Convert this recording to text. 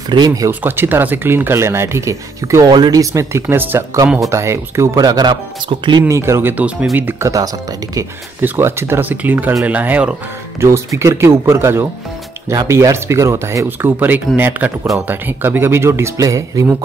Frame है उसको अच्छी तरह से क्लीन कर लेना है, ठीक है, क्योंकि ऑलरेडी इसमें थिकनेस कम होता है, उसके ऊपर अगर आप इसको क्लीन नहीं करोगे तो उसमें भी दिक्कत आ सकता है, ठीक है। तो इसको अच्छी तरह से क्लीन कर लेना है। और जो स्पीकर के ऊपर का जो जहाँ पे एयर स्पीकर होता है उसके ऊपर एक नेट का टुकड़ा होता है, ठीक। कभी कभी जो डिस्प्ले है रिमूव।